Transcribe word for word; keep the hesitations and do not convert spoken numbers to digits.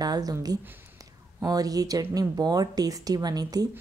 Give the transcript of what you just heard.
डाल दूँगी। और ये चटनी बहुत टेस्टी बनी थी।